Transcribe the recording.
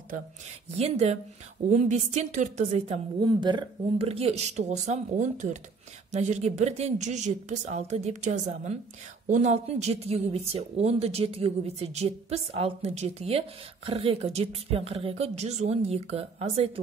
Енді 15-тен 4-ті азайтамын, 11, 11-ге 3-ті қосам, 14. Мына жерге бірден 176 деп жазамын. 16-ны 7-ге көбейтсе, 10-ды 7-ге көбейтсе 70, 6-ны 7-ге 42, 70 пен 42 112 азайтылған.